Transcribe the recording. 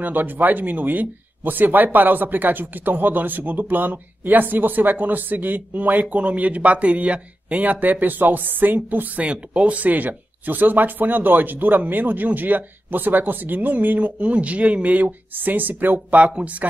Android vai diminuir, você vai parar os aplicativos que estão rodando em segundo plano e assim você vai conseguir uma economia de bateria em até, pessoal, 100%. Ou seja, se o seu smartphone Android dura menos de um dia, você vai conseguir no mínimo um dia e meio sem se preocupar com descarregamento.